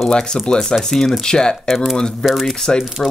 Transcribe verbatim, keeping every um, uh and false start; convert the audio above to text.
Alexa Bliss. I see in the chat, everyone's very excited for